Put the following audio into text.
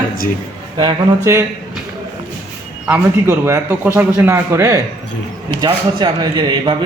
জি। তা এখন হচ্ছে আমরা কি করব, এত কষাকষি না করে জাস্ট হচ্ছে আপনার যে এইভাবে।